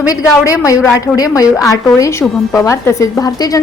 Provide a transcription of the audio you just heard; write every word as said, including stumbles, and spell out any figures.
सुमित गावडे, मयूर आठवडे, मयूर आटोळे, शुभम पवार तसेच भारतीय जनता.